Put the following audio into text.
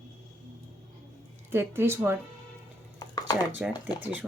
33 watt charger, 33।